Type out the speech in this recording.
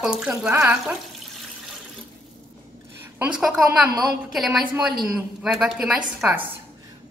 Colocando a água. Vamos colocar o mamão, porque ele é mais molinho, vai bater mais fácil.